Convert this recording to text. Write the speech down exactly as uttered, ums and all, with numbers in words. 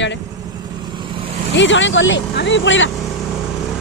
ଏଇ ଜଣେ ଗଲେ, ଆମେ ବି ପଳେଇବା।